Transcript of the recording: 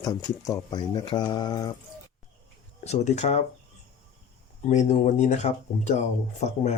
ทำคลิปต่อไปนะครับ สวัสดีครับ เมนูวันนี้นะครับ ผมจะเอาฟักแม